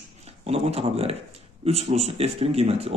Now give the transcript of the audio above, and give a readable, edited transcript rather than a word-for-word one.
Onda bunu tapa bilərik. 3 vurulsun F1-in qiyməti.